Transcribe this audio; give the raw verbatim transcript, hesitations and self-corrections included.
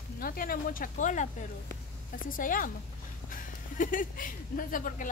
No tiene mucha cola, pero así se llama. No sé por qué la